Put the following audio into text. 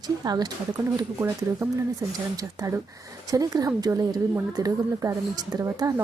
August 11 వరకు కూడా తిరోగమనాన్ని సంచారం చేస్తాడు. శనిగ్రహం జూలై 23 తిరోగమనం ప్రారంభించిన తర్వాత.